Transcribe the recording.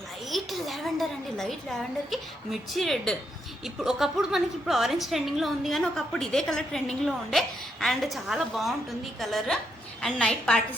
Light lavender అండి. Light లావెండర్కి మిర్చి red. ఇప్పుడు ఒకప్పుడు మనకి ఇప్పుడు ఆరెంజ్ ట్రెండింగ్లో ఉంది, కానీ ఒకప్పుడు ఇదే కలర్ ట్రెండింగ్లో ఉండే. అండ్ చాలా బాగుంటుంది ఈ colour. And night parties.